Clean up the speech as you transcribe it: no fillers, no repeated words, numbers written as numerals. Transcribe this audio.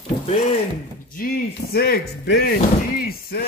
Ben G6, Ben G6.